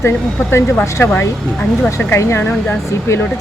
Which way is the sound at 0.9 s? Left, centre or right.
Left.